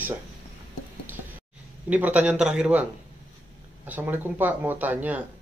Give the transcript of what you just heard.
Bisa. Ini pertanyaan terakhir, Bang. Assalamualaikum Pak, mau tanya.